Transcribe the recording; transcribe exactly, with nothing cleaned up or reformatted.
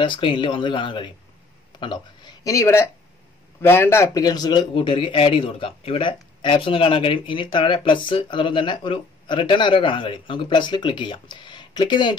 സ്ക്രീനിൽ വന്നത് കാണാൻ കഴിയും, കണ്ടോ. ഇനി ഇവിടെ വേണ്ട ആപ്ലിക്കേഷൻസുകൾ കൂട്ടുകാർക്ക് ആഡ് ചെയ്ത് കൊടുക്കാം. ഇവിടെ ആപ്സ് എന്ന് കാണാൻ കഴിയും. ഇനി താഴെ പ്ലസ്, അതോടൊപ്പം തന്നെ ഒരു റിട്ടേൺ ആരോ കാണാൻ കഴിയും. നമുക്ക് പ്ലസ്സിൽ ക്ലിക്ക് ചെയ്യാം. ക്ലിക്ക് ചെയ്ത്.